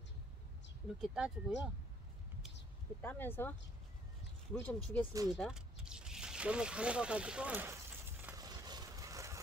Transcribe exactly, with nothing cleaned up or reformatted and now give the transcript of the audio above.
이렇게 따주고요. 이렇게 따면서 물 좀 주겠습니다. 너무 가늘어 가지고.